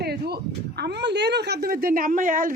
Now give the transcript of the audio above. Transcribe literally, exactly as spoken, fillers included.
లేదు, అమ్మ లేని వాళ్ళకి అర్థమైద్దండి అమ్మ.